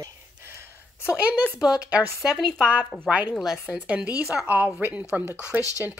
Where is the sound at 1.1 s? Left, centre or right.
Right.